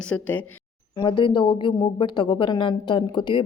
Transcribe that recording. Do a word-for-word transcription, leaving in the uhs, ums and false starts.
ಅನಿಸುತ್ತೆ. ಅದರಿಂದ ಹೋಗಿ ಮೂಗ್ಬಟ್ಟು ತಗೊಬರೋಣ ಅಂತ ಅನ್ಕೋತೀವಿ.